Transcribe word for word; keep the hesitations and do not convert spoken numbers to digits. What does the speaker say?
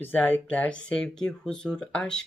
Güzellikler, sevgi, huzur, aşk.